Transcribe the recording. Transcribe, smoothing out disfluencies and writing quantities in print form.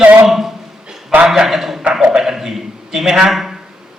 ยอม บางอย่างจะถูกตัดออกไปทันที จริงไหมฮะ?